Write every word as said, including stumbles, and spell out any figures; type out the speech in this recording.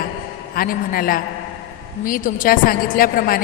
आणि म्हणाला, मी तुमच्या सांगितल्याप्रमाणे.